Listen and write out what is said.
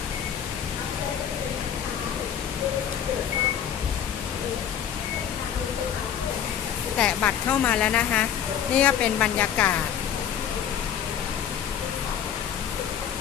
แตะบัตรเข้ามาแล้วนะคะ นี่ก็เป็นบรรยากาศ